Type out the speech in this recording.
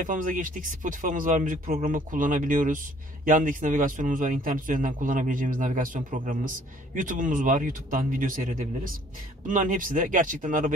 Sayfamıza geçtik. Spotify'ımız var, müzik programı kullanabiliyoruz. Yandex navigasyonumuz var, internet üzerinden kullanabileceğimiz navigasyon programımız. YouTube'umuz var, YouTube'dan video seyredebiliriz. Bunların hepsi de gerçekten araba.